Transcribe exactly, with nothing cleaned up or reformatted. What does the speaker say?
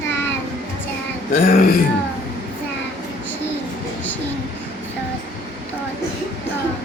দাল, জাল, র, জা, শিন, শিন, সদ, তদ, ত।